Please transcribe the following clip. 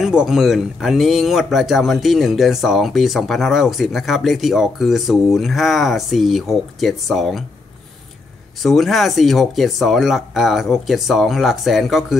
บวกหมื่นอันนี้งวดประจำวันที่1เดือน2ปี2560นะครับเลขที่ออกคือ054672 054672หลัก672หลักแสนก็คือ